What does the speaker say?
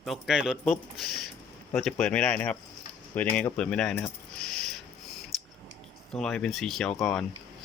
เราใกล้รถปุ๊บ เราจะเปิดไม่ได้นะครับ เปิดยังไงก็เปิดไม่ได้นะครับ ต้องรอให้เป็นสีเขียวก่อน